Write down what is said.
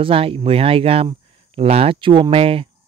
Dại 12 g, lá chua me.